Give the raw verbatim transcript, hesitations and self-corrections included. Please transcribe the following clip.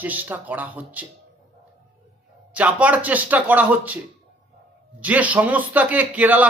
চেষ্টা করা হচ্ছে, চাপার চেষ্টা করা হচ্ছে। যে সংস্থাকে কেরালা।